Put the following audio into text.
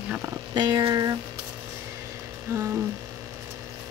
How about there?